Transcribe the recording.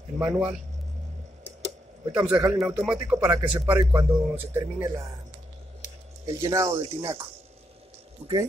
En manual. Ahorita vamos a dejarlo en automático para que se pare cuando se termine el llenado del tinaco. ¿Ok?